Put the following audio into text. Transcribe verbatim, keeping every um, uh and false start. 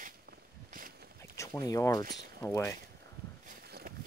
Like twenty yards away.